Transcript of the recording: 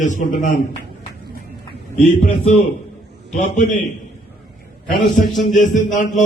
చేసుకుంటున్నాను. ఈ press club ని కన్స్ట్రక్షన్ చేసిన దాంట్లో.